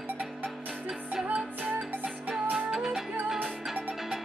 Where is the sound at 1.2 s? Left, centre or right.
Right.